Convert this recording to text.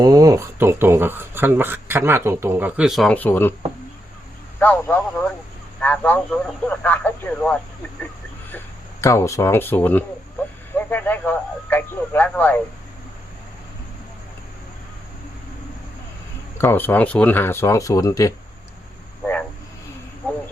ตรงๆกับขั้นมาตรงๆก็คือ20 920 520หาชื่อรอด 920 ไม่ใช่ได้ก็กระชีกลักไว้ 920 520ติ แม่น